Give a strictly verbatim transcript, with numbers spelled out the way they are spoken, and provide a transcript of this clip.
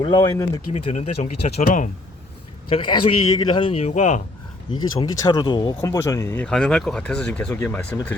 올라와 있는 느낌이 드는데 전기차처럼. 제가 계속 이 얘기를 하는 이유가 이게 전기차로도 컨버전이 가능할 것 같아서 지금 계속 이 말씀을 드리는.